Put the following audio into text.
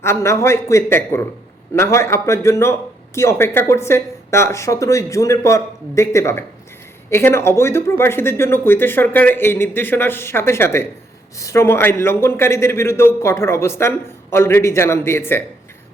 আর না হয় কুয়েত ত্যাগ করুন, না হয় আপনার জন্য কি অপেক্ষা করছে তা 17ই জুনের পর দেখতে পাবেন। এখানে অবৈধ প্রবাসীদের জন্য কুয়েতের সরকারের এই নির্দেশনার সাথে সাথে শ্রম আইন লঙ্ঘনকারীদের বিরুদ্ধেও কঠোর অবস্থান অলরেডি জানান দিয়েছে।